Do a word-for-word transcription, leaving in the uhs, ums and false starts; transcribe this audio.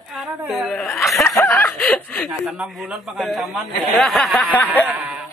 Nyata enam bulan pengancaman.